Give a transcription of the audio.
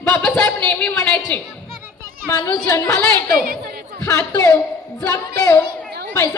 बाबासाहेब नेहमी म्हणायचे, माणूस जन्माला येतो, खातो, जगतो, पैसा.